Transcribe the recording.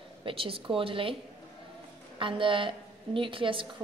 which is caudally, and the nucleus